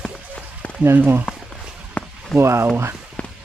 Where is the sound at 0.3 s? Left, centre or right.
Left.